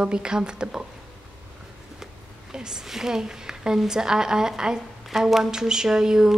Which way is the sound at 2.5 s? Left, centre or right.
Centre.